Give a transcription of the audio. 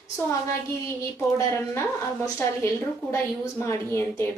So ಹಾಗಾಗಿ ಈ ಪೌಡರನ್ನು almost ಅಲ್ಲಿ ಎಲ್ಲರೂ ಕೂಡ ಯೂಸ್ ಮಾಡಿ ಅಂತ.